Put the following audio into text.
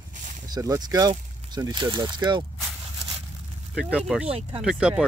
I said, let's go. Cindy said, let's go. Picked up our.